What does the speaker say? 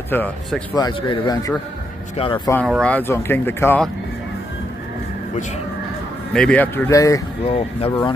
To Six Flags Great Adventure. It's got our final rides on Kingda Ka, which maybe after today we'll never run.